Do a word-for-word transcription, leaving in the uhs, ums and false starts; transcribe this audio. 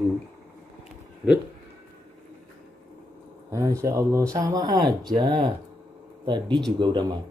Dut. Masya Allah, sama aja. Tadi juga udah makan.